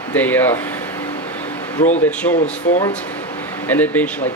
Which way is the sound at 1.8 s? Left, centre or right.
Centre.